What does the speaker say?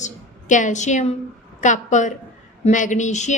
Calcium, copper, magnesium.